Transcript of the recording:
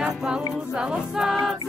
Appaloosa, Losváci.